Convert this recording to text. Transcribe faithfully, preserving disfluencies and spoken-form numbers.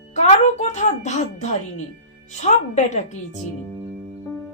কারো কথা ধার ধারিনে, সব বেটাকেই চিনি।